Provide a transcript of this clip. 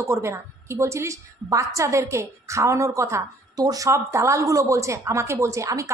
করবে না। কি বলছিলিস? বাচ্চাদেরকে খাওয়ানোর কথা তোর সব দালালগুলো বলছে, আমাকে বলছে। আমি।